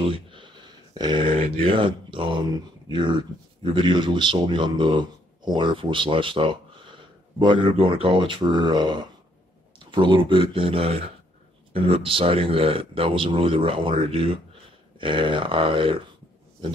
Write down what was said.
And yeah, your videos really sold me on the whole Air Force lifestyle. But I ended up going to college for a little bit. Then I ended up deciding that that wasn't really the route I wanted to do, and I ended